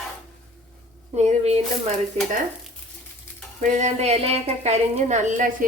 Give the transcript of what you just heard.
ഇനി ഇത് വീണ്ടും മറിച്ചിടാം. ഇവിടെ ഇലയൊക്കെ കരിഞ്ഞ് നല്ല.